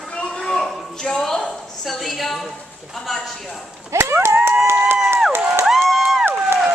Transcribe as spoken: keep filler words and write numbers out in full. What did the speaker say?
Joel Celito Amachio.